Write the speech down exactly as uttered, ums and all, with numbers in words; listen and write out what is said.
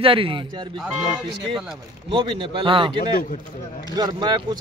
जा रही थी। चार बीस इसकी नौ महीने पहले, हाँ। लेकिन घर में कुछ।